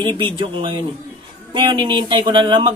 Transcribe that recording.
Binibidyo ko ngayon eh. Ngayon, hinihintay ko na lang.